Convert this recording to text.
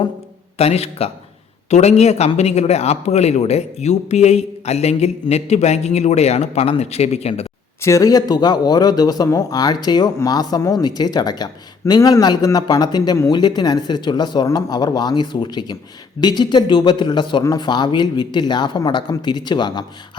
തനിഷ്ക തുടങ്ങിയ കമ്പനികളുടെ ആപ്പുകളിലൂടെ UPI അല്ലെങ്കിൽ നെറ്റ് ബാങ്കിങ്ങിലൂടെയാണ് പണം നിക്ഷേപിക്കേണ്ടത്. ചെറിയ തുക ഓരോ ദിവസമോ ആഴ്ചയോ മാസമോ നിശ്ചയിച്ചടയ്ക്കാം. നിങ്ങൾ നൽകുന്ന പണത്തിന്റെ മൂല്യത്തിനനുസരിച്ചുള്ള സ്വർണം അവർ വാങ്ങി സൂക്ഷിക്കും. ഡിജിറ്റൽ രൂപത്തിലുള്ള സ്വർണം ഭാവിയിൽ വിറ്റ് ലാഭമടക്കം തിരിച്ചു വാങ്ങാം.